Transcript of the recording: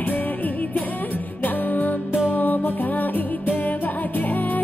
いて何度も書いては。